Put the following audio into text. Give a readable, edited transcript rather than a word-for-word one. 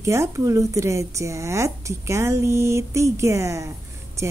30 derajat dikali 3.